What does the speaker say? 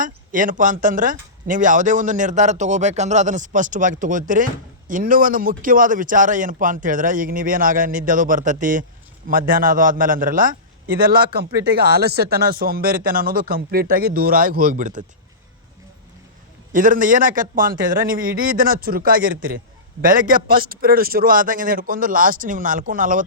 ಏನಪ್ಪ ಅಂತಂದ್ರೆ, ನೀವು ಯಾವುದೇ ಒಂದು ನಿರ್ಧಾರ ತೊಗೋಬೇಕಂದ್ರೆ ಅದನ್ನು ಸ್ಪಷ್ಟವಾಗಿ ತೊಗೋತೀರಿ. ಇನ್ನೂ ಒಂದು ಮುಖ್ಯವಾದ ವಿಚಾರ ಏನಪ್ಪ ಅಂತ ಹೇಳಿದ್ರೆ, ಈಗ ನೀವೇನಾಗ ನಿದ್ದೆ ಅದು ಬರ್ತೈತಿ ಮಧ್ಯಾಹ್ನ ಅದು ಆದ್ಮೇಲೆ ಅಂದ್ರಲ್ಲ, ಇದೆಲ್ಲ ಕಂಪ್ಲೀಟಾಗಿ ಆಲಸ್ಯತನ, ಸೋಂಬೇರಿತನ ಅನ್ನೋದು ಕಂಪ್ಲೀಟಾಗಿ ದೂರ ಆಗಿ ಹೋಗಿಬಿಡ್ತೈತಿ. ಇದರಿಂದ ಏನಾಕತ್ತಪ್ಪ ಅಂತ ಹೇಳಿದ್ರೆ, ನೀವು ಇಡೀ ದಿನ ಚುರುಕಾಗಿರ್ತೀರಿ. ಬೆಳಗ್ಗೆ ಫಸ್ಟ್ ಪೀರಿಯಡ್ ಶುರು ಆದಂಗಿಂದ ಹಿಡ್ಕೊಂಡು ಲಾಸ್ಟ್ ನೀವು 4:40.